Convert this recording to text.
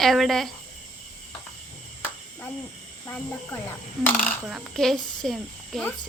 എവിടെ? മണ്ണക്കുളം. മഞ്ഞക്കുളം. കേശം.